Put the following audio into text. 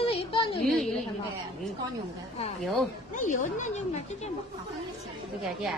是有包肉。 有有有有。 包肉的。 有。 那有那就买这点吧。 这点点。